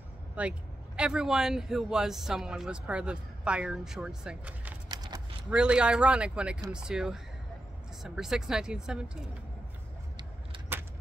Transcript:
Like, everyone who was someone was part of the fire insurance thing. Really ironic when it comes to December 6, 1917.